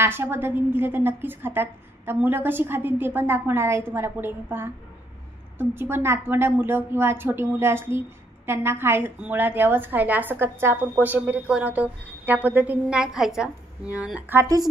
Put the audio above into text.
अशा पद्धतीने दिलं तर नक्कीच खातात. तर मुलं कशी खातील ते पण दाखवणार आहे तुम्हाला पुढे मी. पहा, तुमची पण नातवंड मुलं किंवा छोटी मुलं असली त्यांना मुळा द्यावंच खायला. असं कच्चा आपण कोशिंबीर बनवतो त्या पद्धतीने नाही खायचा, खातीच.